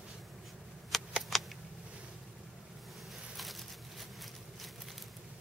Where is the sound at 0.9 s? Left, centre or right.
Centre.